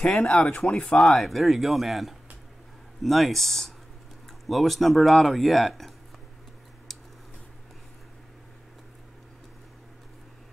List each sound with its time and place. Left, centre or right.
0.0 s speech: centre
0.9 s a man's voice: centre
6.9 s a sound: centre